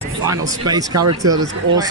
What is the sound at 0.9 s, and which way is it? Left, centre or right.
Speech, right.